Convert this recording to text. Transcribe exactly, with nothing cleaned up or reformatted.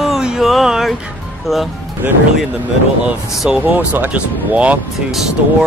York. Hello. Literally in the middle of Soho, so I just walked to store.